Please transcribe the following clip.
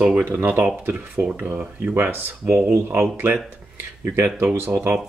With an adapter for the US wall outlet. You get those adapters.